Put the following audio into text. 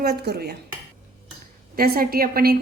सुरुवात करूया. त्यासाठी आपण एक